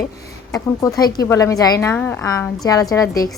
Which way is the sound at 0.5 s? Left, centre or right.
Centre.